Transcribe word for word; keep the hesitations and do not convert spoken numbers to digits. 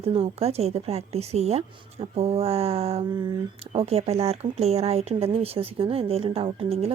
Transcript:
നോക്കുക, ചെയ്ത് പ്രാക്ടീസ് ചെയ്യുക. അപ്പോൾ ഓക്കെ, അപ്പോൾ എല്ലാവർക്കും ക്ലിയർ ആയിട്ടുണ്ടെന്ന് വിശ്വസിക്കുന്നു. എന്തെങ്കിലും ഡൗട്ട് ഉണ്ടെങ്കിൽ.